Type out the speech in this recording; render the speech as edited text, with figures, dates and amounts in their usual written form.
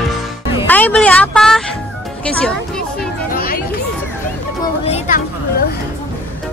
Ayo beli apa? Kesyo. Mau beli tanghulu.